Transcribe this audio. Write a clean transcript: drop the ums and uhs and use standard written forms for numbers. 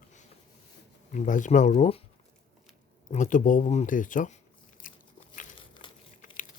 마지막으로 이것도 먹어보면 되겠죠?